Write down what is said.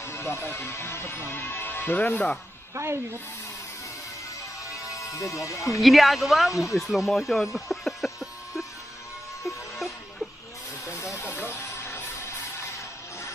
Merienda. Ginagawa mo. Slow motion.